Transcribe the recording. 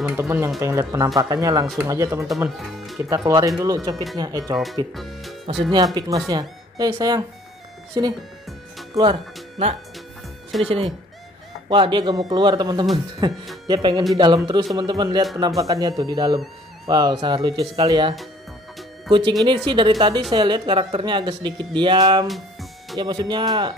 Teman-teman yang pengen lihat penampakannya langsung aja teman-teman. Kita keluarin dulu copitnya. Copit. Maksudnya pignosnya. Hei sayang, sini. Keluar. Nak, sini sini. Wah, dia gak mau keluar teman-teman. Dia pengen di dalam terus teman-teman. Lihat penampakannya tuh di dalam. Wow, sangat lucu sekali ya. Kucing ini sih dari tadi saya lihat karakternya agak sedikit diam. Ya maksudnya.